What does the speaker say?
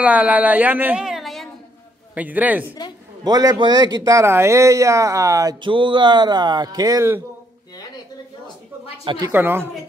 La Yane. 23. Vos le podés quitar a ella, a Chugar, a aquel. A Kiko no.